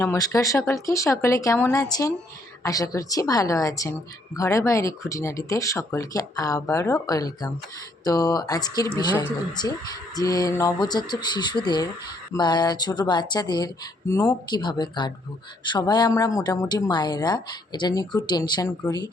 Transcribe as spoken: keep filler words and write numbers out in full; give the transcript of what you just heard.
নমস্কার সকলকে, সকলে কেমন আছেন? আশা করছি ভালো আছেন। ঘরে বাইরে খুঁটিনাটিতে সকলকে আবারও welcome. তো আজকের বিষয় হচ্ছে যে নবজাতক শিশুদের বা ছোট বাচ্চাদের নখ কীভাবে কাটবো। সবাই আমরা মোটামুটি মায়েরা এটা নিয়ে খুব টেনশান করি।